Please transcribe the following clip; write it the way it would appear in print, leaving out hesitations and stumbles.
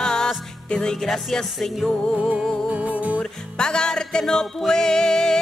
Te doy gracias, Señor, pagarte no puedo.